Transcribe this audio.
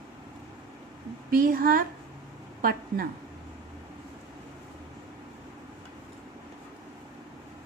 Bihar, Patna.